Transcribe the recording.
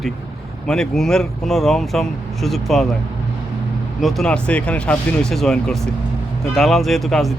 মানে ঘুমের কোনো রম সম সুযোগ পাওয়া যায়। নতুন আসছে এখানে 7 দিন হয়েছে জয়েন করছে। তো দালাল যেহেতু কাজ দিতে।